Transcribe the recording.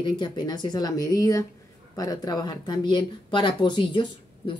Miren que apenas es a la medida para trabajar también para pocillos.